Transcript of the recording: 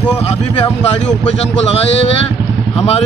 अभी भी हम गाड़ी ऑपरेशन को लगाए हुए हैं। हमारे।